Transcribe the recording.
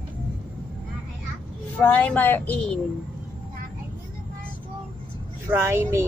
Primer Inn. Primary.